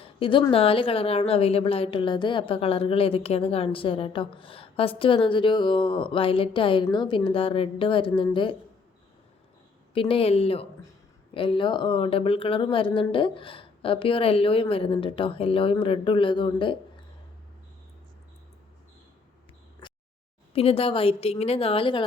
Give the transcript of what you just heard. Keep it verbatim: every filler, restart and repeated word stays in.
ഇതും നാല് കളറാണ് അവൈലബിൾ ആയിട്ടുള്ളത്. അപ്പോൾ കളറുകൾ ഏതൊക്കെയാണെന്ന് കാണിച്ചു തരാം കേട്ടോ. ഫസ്റ്റ് വന്നതൊരു വയലറ്റ് ആയിരുന്നു. പിന്നെ ഇതാ റെഡ് വരുന്നുണ്ട്. പിന്നെ yellow yellow double കളറും വരുന്നുണ്ട്, പ്യുവർ യെല്ലോയും വരുന്നുണ്ട് കേട്ടോ. യെല്ലോയും റെഡും ഉള്ളതുകൊണ്ട്. പിന്നെ ഇതാ വൈറ്റ്. ഇങ്ങനെ നാല് കളർ.